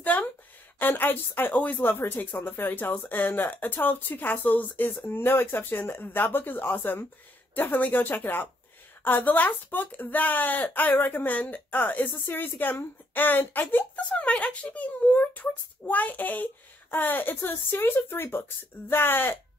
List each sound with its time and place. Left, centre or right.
0.0 s a sound: left
0.7 s speech: left
1.9 s speech: left
13.9 s speech: centre; by 19.3 s left